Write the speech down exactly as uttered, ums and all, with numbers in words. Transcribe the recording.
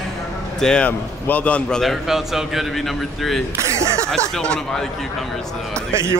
Damn. Well done, brother. Never felt so good to be number three. I still want to buy the cucumbers though. I think You